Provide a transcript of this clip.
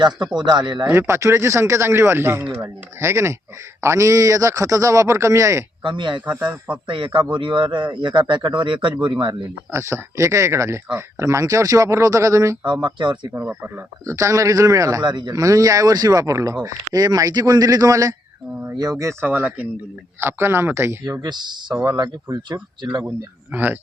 जास्त पौधा आलेला आहे. म्हणजे पाचुऱ्याची संख्या चांगली वाढली. चांगली वाढली. आहे की नाही? आणि याचा खताचा वापर कमी आहे. कमी आहे खता, फक्त एका बोरीवर, एका पॅकेटवर एकच बोरी मारलेली. असं एका एकराले. हो. आणि मागच्या वर्षी वापरलं होतं का तुम्ही? हो, मागच्या वर्षी पण वापरला होता. चांगला रिझल्ट मिळाला. चांगला रिझल्ट. म्हणून या वर्षी वापरलं. हो. हे माहिती कोण दिली तुम्हाला? योगेश सवालाकेने दिलेली. आपका नाम बताइए. योगेश सव्वा लागे, फुलचूर, जिल्हा गोंदिया. हा.